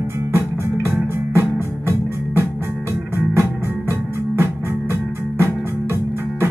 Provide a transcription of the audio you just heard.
(no speech)